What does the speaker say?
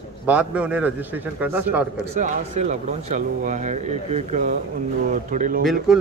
बाद में उन्हें रजिस्ट्रेशन करना स्टार्ट करें. सर, आज से लॉकडाउन चालू हुआ है, एक एक थोड़े लोग बिल्कुल.